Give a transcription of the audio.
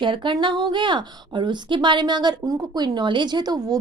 Share करना हो गया, और उसके बारे में अगर उनको कोई नॉलेज है तो वो।